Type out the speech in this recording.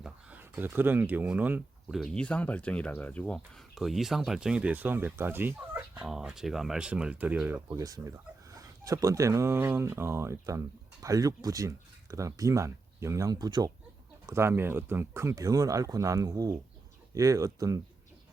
그래서 그런 경우는 우리가 이상 발정이라 가지고 그 이상 발정에 대해서 몇 가지 제가 말씀을 드려 보겠습니다. 첫 번째는 일단 발육 부진, 그 다음 비만, 영양 부족, 그 다음에 어떤 큰 병을 앓고 난 후에 어떤